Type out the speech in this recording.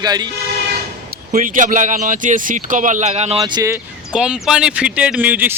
গাড়ি, wheel cap লাগানো আছে, সিট কভার লাগানো আছে, company fitted music.